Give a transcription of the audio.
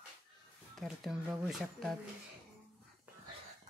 तर तुम्ही बघू शकतात.